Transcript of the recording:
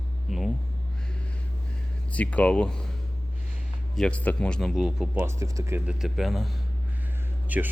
Ну, цікаво, як це так можна було попасти в таке ДТП на чи.